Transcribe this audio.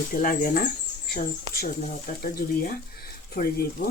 লাগে না, সজনা পাতাটা জুড়িয়া পড়ে যাইব।